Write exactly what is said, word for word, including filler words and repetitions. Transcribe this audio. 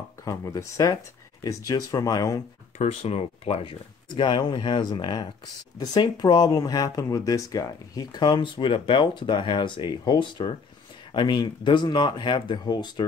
Come with a set. It's just for my own personal pleasure. This guy only has an axe. The same problem happened with this guy. He comes with a belt that has a holster. I mean, does not have the holster.